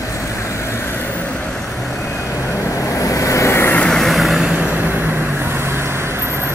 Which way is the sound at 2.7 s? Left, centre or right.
Left.